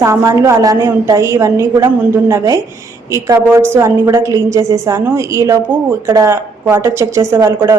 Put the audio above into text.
సామాన్లు అలానే ఉంటాయి. ఇవన్నీ కూడా ముందున్నవే. ఈ కబోర్డ్స్ అన్నీ కూడా క్లీన్ చేసేసాను. ఈలోపు ఇక్కడ వాటర్ చెక్ చేసే వాళ్ళు కూడా.